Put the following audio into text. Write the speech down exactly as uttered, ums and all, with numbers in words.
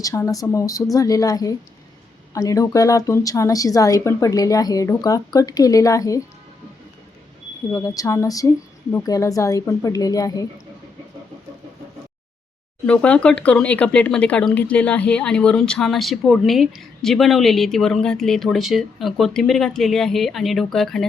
छान असं मऊसूद झालेला आहे आणि ढोकळ्याला आतून छान अशी जाळी पण पडलेली आहे. ढोकळा कट केलेला आहे. हे बघा, छान अशी ढोकळ्याला जाळी पण पडलेली आहे. ढोकळा कट करून एका प्लेटमध्ये काढून घेतलेला आहे आणि वरून छान अशी फोडणी जी बनवलेली ती वरून घातली, थोडीशी कोथिंबीर घातलेली आहे आणि ढोकळा खाण्यास.